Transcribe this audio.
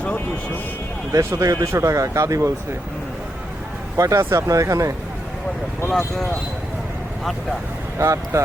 150 থেকে 200 টাকা কাদি বলছে। কয়টা আছে আপনার এখানে? কলা আছে 8টা। 8টা।